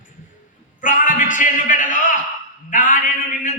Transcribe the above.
ಪ್ರಾಣ ಭಿಕ್ಷೆಯನ್ನು ಬೇಡಲು ನಾನೇನು ನಿನ್ನ.